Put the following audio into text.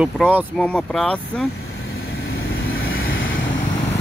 Estou próximo a uma praça.